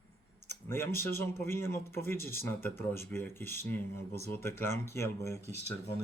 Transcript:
No ja myślę, że on powinien odpowiedzieć na te prośby jakieś, nie wiem, albo złote klamki, albo jakiś czerwony.